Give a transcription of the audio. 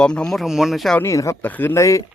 วมทั้งหมดทั้งมวลในเช้านี้นะครับ แต่คืนได้